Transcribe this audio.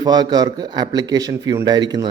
വിഭാഗക്കാർക്ക് application fee ഉണ്ടായിരിക്കുന്നതല്ല.